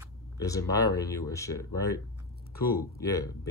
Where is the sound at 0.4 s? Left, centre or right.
Centre.